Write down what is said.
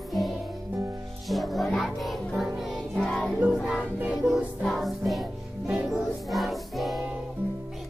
Chocolate con media luna, me gusta usted, me gusta usted.